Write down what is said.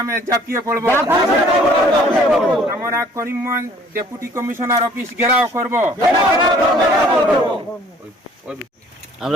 ঝাঁপিয়ে পড়ব। আমরা করিমগঞ্জ deputy commissioner office ঘেরাও করব। আমরা।